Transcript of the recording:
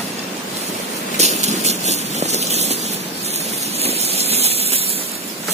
(no speech)